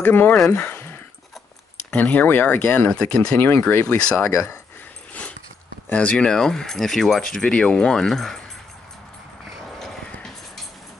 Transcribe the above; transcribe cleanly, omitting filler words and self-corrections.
Good morning. And here we are again with the continuing Gravely saga. As you know, if you watched video 1,